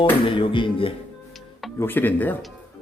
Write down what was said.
이제 여기 이제 욕실인데요.